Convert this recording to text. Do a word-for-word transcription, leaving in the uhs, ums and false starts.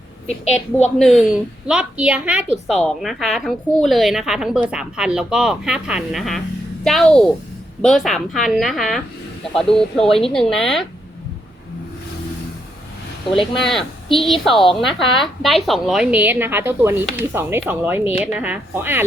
สิบเอ็ดบวกหนึ่งรอบเกียร์ ห้าจุดสอง นะคะ ทั้งคู่เลยนะคะ ทั้งเบอร์ สามพัน แล้วก็ ห้าพัน นะคะ เจ้าเบอร์ สามพัน นะคะ เดี๋ยวขอดูโพยนิดนึงนะ ตัวเล็กมาก พี อี สอง นะคะ ได้ สองร้อย เมตรนะคะ เจ้าตัวนี้ พี อี สอง ได้ สองร้อย เมตรนะคะ ขออ่าน